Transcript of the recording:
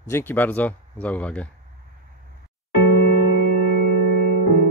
Dzięki bardzo za uwagę.